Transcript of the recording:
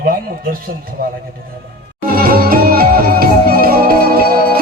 ભગવાનનું દર્શન થવા લાગે બધામાં.